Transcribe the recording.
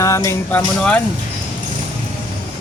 Aming pamunuan.